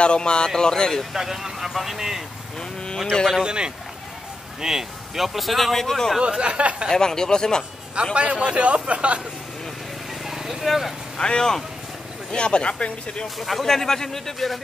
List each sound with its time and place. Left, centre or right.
0.0 s speech: left
1.1 s speech: centre
3.4 s a man's voice: right
4.6 s speech: centre
5.8 s a man's voice: centre
6.4 s a man's voice: right
7.0 s speech: left
7.9 s a man's voice: right
10.2 s vehicle: centre
10.6 s speech: centre
11.1 s speech: left
13.4 s speech: centre
13.7 s a man's voice: centre